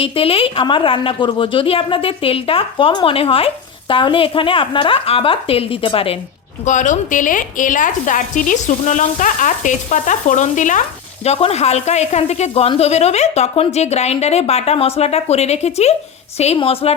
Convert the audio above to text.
এই তেলেই আমার রান্না করব। যদি আপনাদের তেলটা কম মনে হয় তাহলে এখানে আপনারা আবার তেল দিতে পারেন। গরম তেলে এলাচ, দারচিনি, শুকনো লঙ্কা আর তেজপাতা ফোড়ন দিলাম। যখন হালকা এখান থেকে গন্ধ বেরোবে তখন যে গ্রাইন্ডারে বাটা মশলাটা করে রেখেছি সেই মশলা।